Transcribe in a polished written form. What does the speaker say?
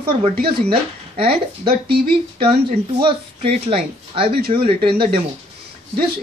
For vertical signal, and the TV turns into a straight line. I will show you later in the demo. This